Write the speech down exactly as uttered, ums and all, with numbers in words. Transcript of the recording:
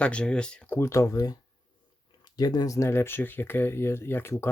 Także jest kultowy. Jeden z najlepszych, jakie, jaki ukazał.